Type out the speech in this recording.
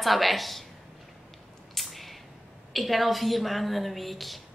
Dat weg. Ik ben al 4 maanden en een week.